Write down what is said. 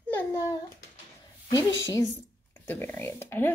La la. Maybe she's the variant. I don't